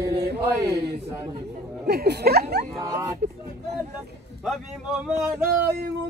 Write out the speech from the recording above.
Mavimbo mana.